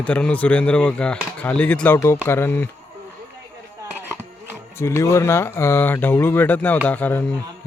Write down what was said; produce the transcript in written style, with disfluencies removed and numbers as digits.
मित्रांनो, सुरेंद्र बघा खाली घेतला टोप, कारण चुलीवर ना ढवळू भेटत नाही होता, कारण.